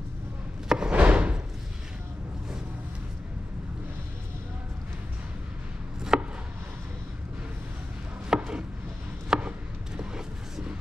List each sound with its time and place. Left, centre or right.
0.7 s a sound: right
6.1 s chopping: centre
8.4 s chopping: right
9.3 s chopping: centre
9.9 s vehicle: centre